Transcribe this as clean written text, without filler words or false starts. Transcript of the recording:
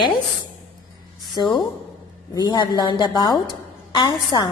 Yes. So, we have learned about A sound.